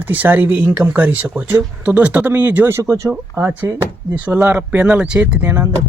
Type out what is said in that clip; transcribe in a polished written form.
સારી એવી ઇન્કમ કરી શકો છો. તો દોસ્તો, તમે અહીંયા જોઈ શકો છો, આ છે જે સોલાર પેનલ છે, તેના અંદર.